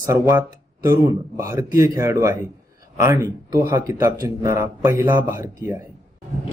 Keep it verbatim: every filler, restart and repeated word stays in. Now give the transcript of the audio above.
सर्वात तरुण भारतीय खेळाडू आहे आणि तो हा किताब जिंकणारा पहिला भारतीय आहे.